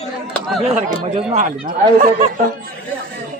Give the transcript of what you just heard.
आपल्यासारखी मजाच नाही आली ना. आयोजक एकदम.